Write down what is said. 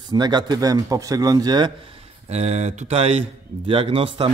Z negatywem po przeglądzie. Tutaj diagnosta.